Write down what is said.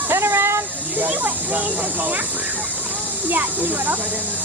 Turn around. Can you wet me and Georgina? Yeah, can you waddle?